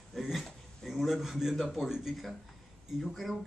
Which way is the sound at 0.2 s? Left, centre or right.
Centre.